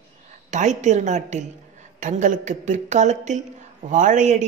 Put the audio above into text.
தாய் திருநாட்டில் தங்களுக்கு பிற்காலத்தில் வாழையடி.